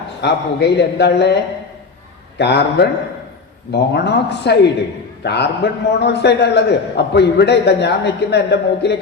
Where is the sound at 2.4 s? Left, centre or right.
Left.